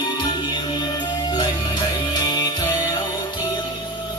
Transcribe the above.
Niệm lành đầy theo tiếng.